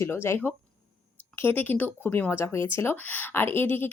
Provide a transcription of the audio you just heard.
যাই হোক, খেতে কিন্তু খুবই মজা হয়েছিল। আর এদিকে।